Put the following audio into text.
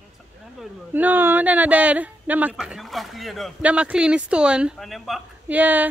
No, they're not dead. Them a clean the stone. And them back? Yeah.